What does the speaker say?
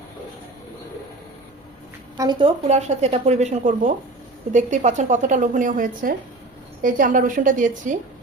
আমি তো পোলার সাথে এটা পরিবেশন করব। তো দেখতেই পাচ্ছেন কতটা লোভনীয় হয়েছে। এই যে আমরা রসুনটা দিয়েছি।